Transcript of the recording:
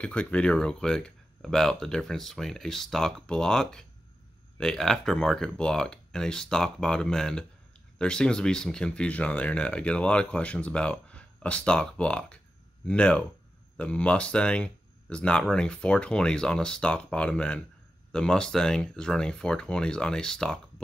A quick video real quick about the difference between a stock block, a aftermarket block, and a stock bottom end. There seems to be some confusion on the internet. I get a lot of questions about a stock block. No, the Mustang is not running 420s on a stock bottom end. The Mustang is running 420s on a stock